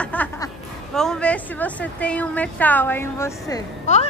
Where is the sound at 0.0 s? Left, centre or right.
Centre.